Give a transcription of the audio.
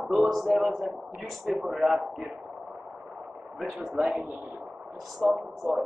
Those, there was a newspaper wrap gift which was lying in the middle. I stopped and saw it.